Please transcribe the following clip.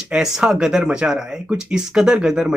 ऐसा गदर मचा रहा है, कुछ इस कदर गदर।